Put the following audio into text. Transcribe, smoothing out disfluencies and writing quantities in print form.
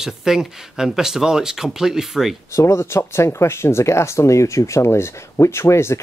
It's a thing, and best of all, it's completely free. So one of the top 10 questions I get asked on the YouTube channel is, which way is the